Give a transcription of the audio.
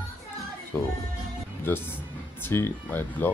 So just see my blog.